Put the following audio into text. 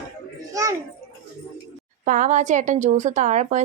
പാവ ആ ചേട്ടൻ ജ്യൂസ് താഴെ പോയ.